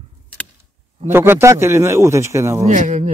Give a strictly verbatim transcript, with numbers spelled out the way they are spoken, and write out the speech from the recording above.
Только так или на- уточкой надо было? Не, не.